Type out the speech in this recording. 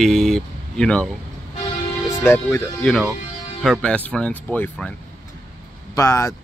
You know, slept with, you know, her best friend's boyfriend. But